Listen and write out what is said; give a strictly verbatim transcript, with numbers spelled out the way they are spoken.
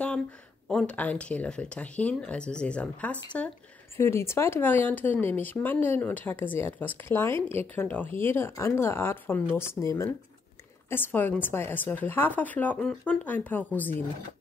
Und ein Teelöffel Tahin, also Sesampaste. Für die zweite Variante nehme ich Mandeln und hacke sie etwas klein. Ihr könnt auch jede andere Art von Nuss nehmen. Es folgen zwei Esslöffel Haferflocken und ein paar Rosinen.